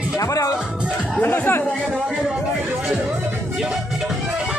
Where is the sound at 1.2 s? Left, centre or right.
Left.